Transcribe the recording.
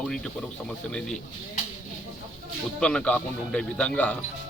తాగునీటి కొరకు సమస్య అనేది ఉత్పన్నం కాకుండా ఉండే విధంగా.